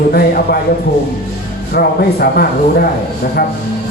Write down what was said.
ในอบายภูมิ เราไม่สามารถรู้ได้นะครับ